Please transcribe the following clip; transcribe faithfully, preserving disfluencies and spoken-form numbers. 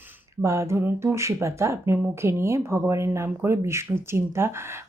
বা ধরুন তুলসী পাতা আপনি মুখে নিয়ে ভগবানের নাম করে বিষ্ণুর চিন্তা।